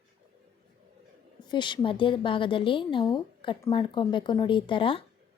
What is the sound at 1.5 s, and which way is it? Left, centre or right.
A woman's voice, centre.